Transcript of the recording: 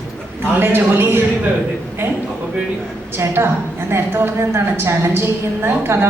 നല്ല ജോലി. ഏ? ചേട്ടാ, ഞാൻ നേരത്തെ പറഞ്ഞ എന്താണ്, ചാലഞ്ച് ചെയ്യുന്ന കഥാ.